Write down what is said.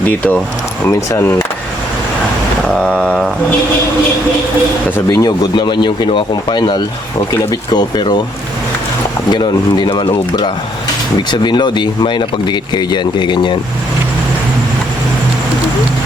Dito. Minsan, sasabihin nyo, good naman yung kinuha kong final o kinabit ko, pero ganun, hindi naman umubra. Ibig sabihin, Lodi, may napagdikit kayo dyan, kaya ganyan.